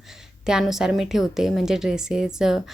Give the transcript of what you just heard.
त्यानुसार मी ठेवते. म्हणजे ड्रेसेस.